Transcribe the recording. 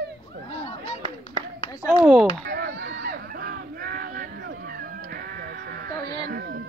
Oh. Go in.